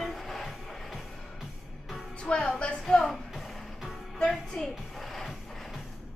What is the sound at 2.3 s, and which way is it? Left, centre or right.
Speech, centre.